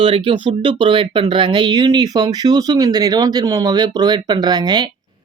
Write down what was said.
வரைக்கும் food provide பண்றாங்க. Uniform, ஷூஸும் இந்த நிறுவனத்தின் மூலமாவே புரொவைட் பண்றாங்க.